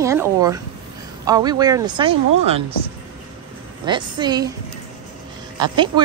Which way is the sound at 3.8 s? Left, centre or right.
Centre.